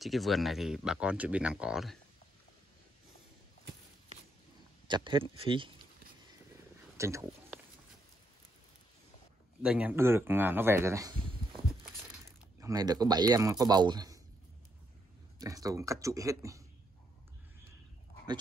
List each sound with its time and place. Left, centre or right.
0.0 s speech: centre
4.8 s speech: centre
7.0 s a sound: centre
9.6 s speech: centre
12.5 s speech: centre
15.3 s speech: centre